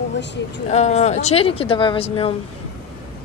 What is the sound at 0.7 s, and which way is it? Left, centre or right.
Speech, left.